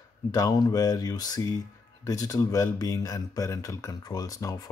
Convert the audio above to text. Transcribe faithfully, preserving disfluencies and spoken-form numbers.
down where you see digital well-being and parental controls. Now for